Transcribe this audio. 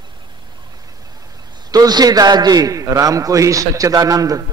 तुलसीदास जी राम को ही सच्चिदानंद।